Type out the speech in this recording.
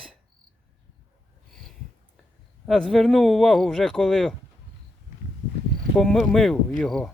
А звернув увагу вже, коли помив його.